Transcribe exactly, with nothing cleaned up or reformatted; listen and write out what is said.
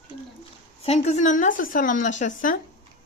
Sən qızla nasıl salamlaşasan?